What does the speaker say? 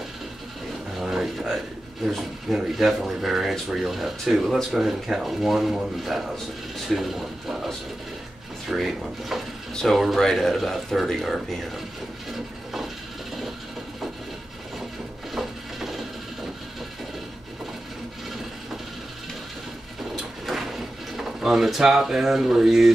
There's going to be definitely variants where you'll have two, but let's go ahead and count 1 1,000, 2 1,000, 3 1,000. So we're right at about 30 RPM. On the top end, we're using